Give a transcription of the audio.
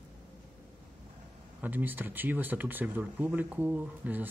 Administrativo, Estatuto do Servidor Público,